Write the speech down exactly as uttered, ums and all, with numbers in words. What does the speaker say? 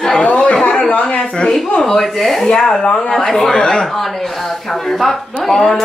Oh, it had a long ass table. Oh, it did? Yeah, a long ass Oh, I saw table. Yeah. mine on a uh, counter. Stop. No, Oh, no.